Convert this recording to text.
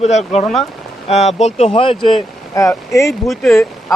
ঘটনা বলতে হয় যে এই ভুঁইতে।